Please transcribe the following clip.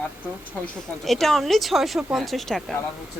মাত্র 650। এটা অনলি 650 টাকা। কালার হচ্ছে।